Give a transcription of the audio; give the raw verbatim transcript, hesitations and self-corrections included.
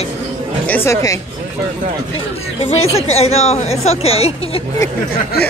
It's okay. It's okay. I know, it's okay.